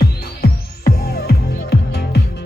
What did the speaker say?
(no speech)